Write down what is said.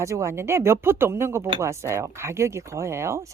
가지고 왔는데 몇 포도 없는 거 보고 왔어요. 가격이 거해요.